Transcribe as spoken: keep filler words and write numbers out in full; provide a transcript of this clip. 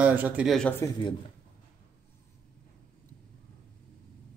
Já teria já fervido.